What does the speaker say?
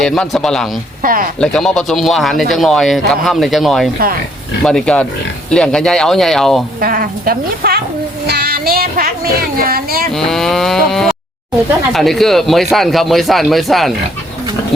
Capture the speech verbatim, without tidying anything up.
ษมันสำปะหลัง ค่ะ แล้วก็มาผสมหัวอาหารในจังหน่อยกับห้ำในจังหน่อย ค่ะ บัดนี้ก็เลี้ยงกันใหญ่เอาใหญ่เอา ค่ะก็มีพักงาแน่พักแน่งาแน่ อืม ต้น อันนี้คือเมยสั้นครับเมยสั้นเมยสั้น